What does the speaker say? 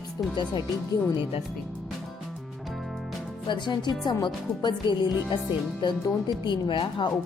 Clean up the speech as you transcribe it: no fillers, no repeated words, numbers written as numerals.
तुमच्यासाठी घेऊन येत असते. फरशांची चमक खूपच गेलेली असेल तर 2 ते 3 वेळा हा.